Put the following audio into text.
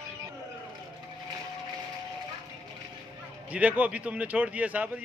जी देखो अभी तुमने छोड़ दिया साबर।